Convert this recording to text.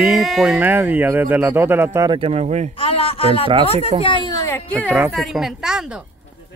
5:30, desde las 2 de la tarde que me fui. A las 12 se ha ido de aquí, debe estar inventando.